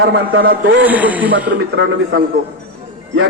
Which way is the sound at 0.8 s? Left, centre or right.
Centre.